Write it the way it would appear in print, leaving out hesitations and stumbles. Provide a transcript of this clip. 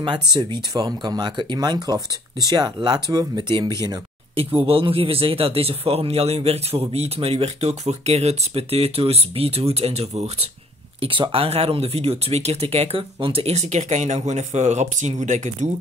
Automatische wietfarm kan maken in Minecraft. Dus ja, laten we meteen beginnen. Ik wil wel nog even zeggen dat deze farm niet alleen werkt voor wiet, maar die werkt ook voor carrots, potatoes, beetroot enzovoort. Ik zou aanraden om de video twee keer te kijken, want de eerste keer kan je dan gewoon even rap zien hoe dat ik het doe.